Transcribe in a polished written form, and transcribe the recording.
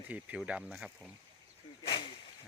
ที่ผิวดำนะครับผม